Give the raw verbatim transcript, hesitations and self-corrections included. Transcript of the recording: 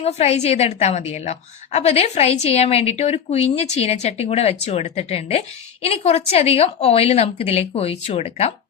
Fry ചെയ്തെടുത്താൽ മതിയല്ലോ. അപ്പൊ ഇത് ഫ്രൈ ചെയ്യാൻ വേണ്ടിയിട്ട് ഒരു കുഞ്ഞ് ചീനച്ചട്ടി കൂടെ വെച്ച് കൊടുത്തിട്ടുണ്ട്. ഇനി കുറച്ചധികം ഓയിൽ നമുക്കിതിലേക്ക് ഒഴിച്ചു കൊടുക്കാം.